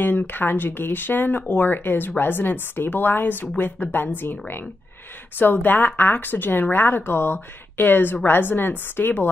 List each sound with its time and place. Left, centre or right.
0.0 s speech: left
5.4 s speech: left